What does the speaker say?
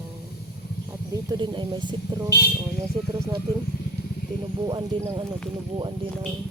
At dito din ay may citrus. O, yung citrus natin, tinubuan din ng ano, tinubuan din ng